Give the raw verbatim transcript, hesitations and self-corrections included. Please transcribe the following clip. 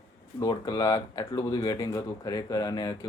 દોઢ કલાક એટલું બધું વેટિંગ હતું ખરેખર. અને.